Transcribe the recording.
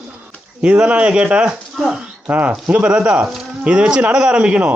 இதுதானே ஐயா கேட்டேன். இங்கே பாரு தாத்தா, இதை வச்சு நடக்க ஆரம்பிக்கணும்.